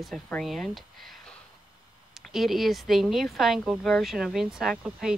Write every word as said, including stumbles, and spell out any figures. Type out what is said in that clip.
As a friend. It is the newfangled version of Encyclopedia.